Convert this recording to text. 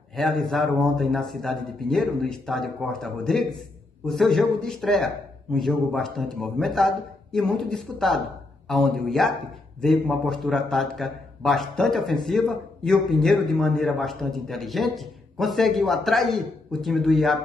Realizaram ontem na cidade de Pinheiro, no estádio Costa Rodrigues, o seu jogo de estreia, um jogo bastante movimentado e muito disputado, onde o IAP veio com uma postura tática bastante ofensiva e o Pinheiro, de maneira bastante inteligente, conseguiu atrair o time do IAP.